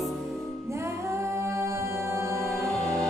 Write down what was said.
Now.